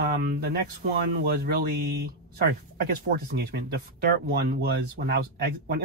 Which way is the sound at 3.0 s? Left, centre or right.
Right.